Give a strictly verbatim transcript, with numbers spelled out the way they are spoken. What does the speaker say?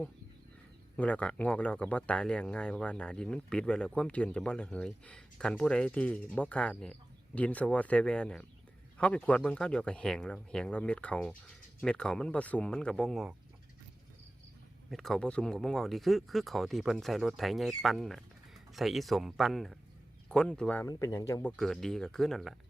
แล้วก็งอกแล้วก็บ่ตายแล้งง่ายเพราะว่าหน้าดินมันปิดไว้แล้วความชื้นจะบ่ระเหยคันผู้ใดที่บ่คาดเนี่ยดินสะวอแซแวเนี่ย เฮาไปขวดเบิ่งคราวเดียวก็แห้งแล้วแห้งแล้วเม็ดข้าวเม็ดข้าวมันบ่ซุ่มมันก็บ่งอก เม็ดข้าวบ่ซุ่มก็บ่งอกดีคือคือข้าวที่เพิ่นใช้รถไถใหญ่ปั่นน่ะใช้อีส้มปั่นน่ะ คนที่ว่ามันเป็นหยังจั่งบ่เกิดดีก็คือนั่นล่ะ